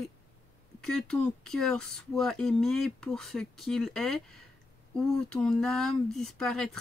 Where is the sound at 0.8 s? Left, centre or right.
Centre.